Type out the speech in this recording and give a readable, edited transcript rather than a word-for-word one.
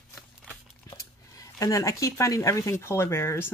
And then I keep finding everything polar bears.